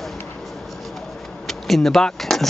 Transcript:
In the back, as